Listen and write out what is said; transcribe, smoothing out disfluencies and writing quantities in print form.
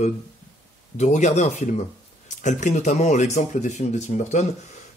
de regarder un film. Elle prit notamment l'exemple des films de Tim Burton.